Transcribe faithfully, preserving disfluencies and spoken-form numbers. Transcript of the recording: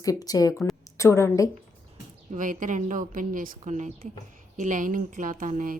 Skip చేయకుండా చూడండి. ఇవైతే రెండు ఓపెన్ చేసుకుని అయితే ఈ లైనింగ్ క్లాత్ అనేది.